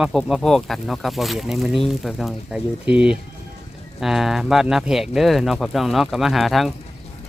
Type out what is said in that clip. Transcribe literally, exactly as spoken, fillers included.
มาพบมาพ้อกันเนาะครับบ่เวียดในมื้อนี้พ่อพี่น้องก็อยู่ที่ อ่าบ้านนาแพกเด้อเนาะพ่อพี่น้องเนาะก็มาหาทาง